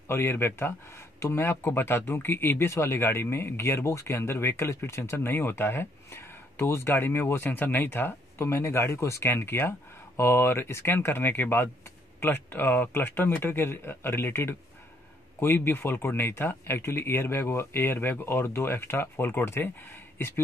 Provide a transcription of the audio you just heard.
और एयरबैग था। तो मैं आपको बता दूं कि ABS वाली गाड़ी में गियर बॉक्स के अंदर vehicle speed sensor नहीं होता है, तो उस गाड़ी में वो सेंसर नहीं था। तो मैंने गाड़ी को स्कैन किया और स्कैन करने के बाद क्लस्टर मीटर के रिलेटेड कोई भी फॉल्ट कोड नहीं था। Actually airbag और दो extra fault code थे। स्पीड।